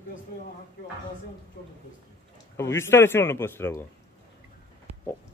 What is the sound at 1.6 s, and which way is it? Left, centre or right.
Speech, left.